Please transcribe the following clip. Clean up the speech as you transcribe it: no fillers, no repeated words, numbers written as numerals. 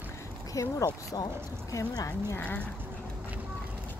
괴물 없어. 저 괴물 아니야.